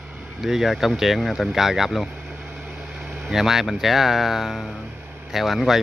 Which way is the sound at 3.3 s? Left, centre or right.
Centre.